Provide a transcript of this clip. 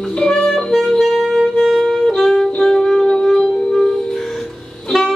(no speech)